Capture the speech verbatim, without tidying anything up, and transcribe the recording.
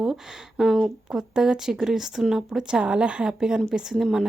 కొత్తగా చిగురిస్తున్నప్పుడు చాలా హ్యాపీగా అనిపిస్తుంది మన.